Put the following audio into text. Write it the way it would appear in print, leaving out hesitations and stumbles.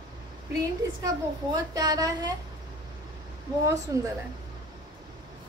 Print इसका बहुत प्यारा है, बहुत सुंदर है।